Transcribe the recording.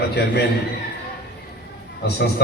Chairman, સંસ્થા.